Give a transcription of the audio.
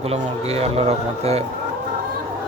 মুরগি আল্লাহর রহমতে।